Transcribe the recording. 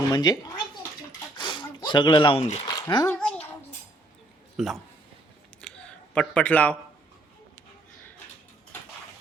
म्हणजे सगळं लावून घे. हां, लाव, पटपट लाव.